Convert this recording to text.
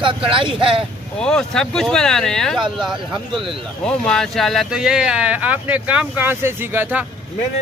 का कढ़ाई है। ओ सब कुछ बना रहे हैं। अल्हम्दुलिल्लाह। ओ माशाअल्लाह। तो ये आपने काम कहाँ से सीखा था? मैंने।